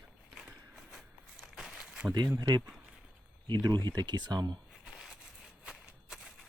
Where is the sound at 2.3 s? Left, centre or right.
Right.